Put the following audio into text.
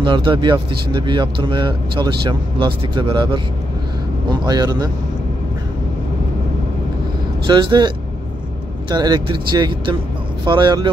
Bunları da bir hafta içinde bir yaptırmaya çalışacağım. Lastikle beraber onun ayarını. Sözde bir tane elektrikçiye gittim. Far ayarlıyor.